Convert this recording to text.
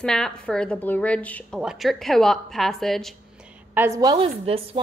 Map for the Blue Ridge Electric Co-op passage, as well as this one.